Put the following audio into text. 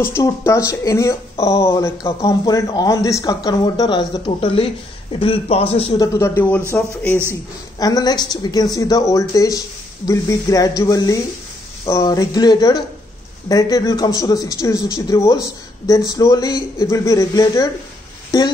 To touch any like a component on this converter, as the totally it will process you the 230 volts of AC. And the next we can see the voltage will be gradually regulated. Directly it will comes to the 60 to 63 volts, then slowly it will be regulated till